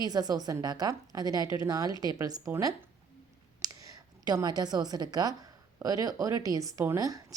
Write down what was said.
Pizza sauce ഉണ്ടാക്കാം. അതിനായിട്ടൊരു 4 table spoon tomato sauce എടുക്കുക. ഒരു ടീസ്പൂണ്.